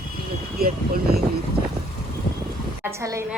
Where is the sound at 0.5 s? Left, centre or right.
Right.